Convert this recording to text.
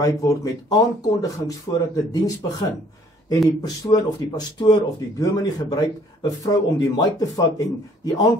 Word met aankondigings voordat 'n diens begin. En die persoon of die pastoor of die dominee gebruik 'n vrou om die mic te vat en die